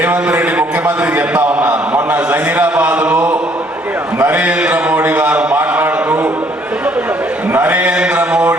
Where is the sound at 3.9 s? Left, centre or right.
Right.